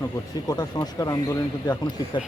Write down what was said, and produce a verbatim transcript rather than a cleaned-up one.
করছি, কোটা সংস্কার আন্দোলন কিন্তু এখনো শিক্ষার্থী।